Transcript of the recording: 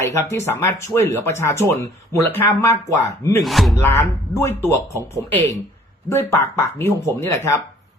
ครับที่สามารถช่วยเหลือประชาชน มูลค่ามากกว่า 10,000 ล้านด้วยตัวของผมเอง ด้วยปากนี้ของผมนี่แหละครับ